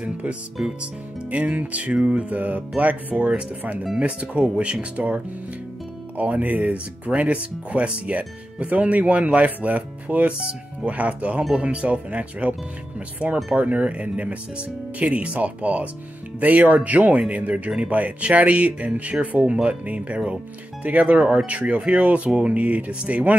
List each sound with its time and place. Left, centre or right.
0.0 s speech: right